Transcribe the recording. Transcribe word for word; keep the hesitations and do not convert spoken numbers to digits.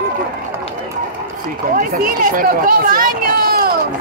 Sí, cuando ¡Hoy sí les tocó baño!